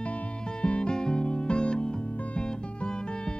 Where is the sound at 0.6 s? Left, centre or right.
Left.